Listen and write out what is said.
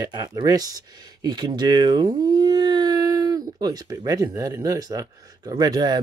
At the wrists. He can do... Oh, it's a bit red in there. I didn't notice that. Got a red